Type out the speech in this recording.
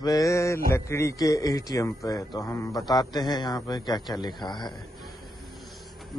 पे लकड़ी के ATM पे तो हम बताते हैं यहाँ पे क्या क्या लिखा है।